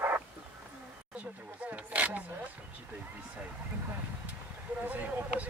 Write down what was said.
Cheetah was just this side, so cheetah is this side. They say opposite.